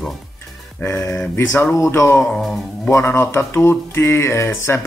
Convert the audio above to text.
Vi saluto, buonanotte a tutti, sempre.